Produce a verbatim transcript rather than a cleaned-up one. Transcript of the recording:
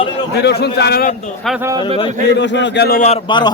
যে রসুন চার হাজার সাড়ে চার হাজার। এই রসুন গেল বার বারো।